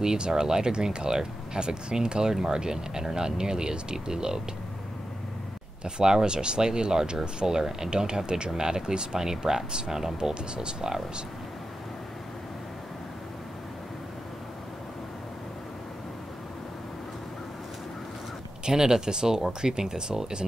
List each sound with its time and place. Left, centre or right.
0.0 s speech: right
5.9 s speech: right
18.7 s speech: right